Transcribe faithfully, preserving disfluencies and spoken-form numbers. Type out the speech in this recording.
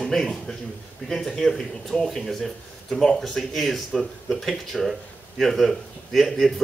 Means, because you begin to hear people talking as if democracy is the, the picture, you know, the, the, the